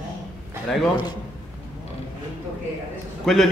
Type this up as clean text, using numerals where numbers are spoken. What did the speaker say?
Prego. Quello.